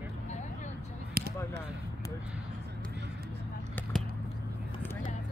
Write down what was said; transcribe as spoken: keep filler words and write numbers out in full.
Five nine.